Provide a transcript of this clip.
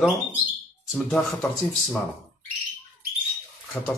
تمدها خطرتين في السمانه. خطر.